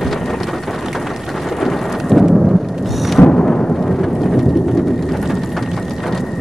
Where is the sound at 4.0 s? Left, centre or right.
Centre.